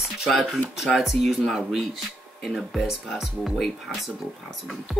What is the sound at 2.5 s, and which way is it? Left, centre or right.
Speech, centre.